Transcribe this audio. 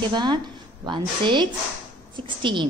के बाद 1 6 16।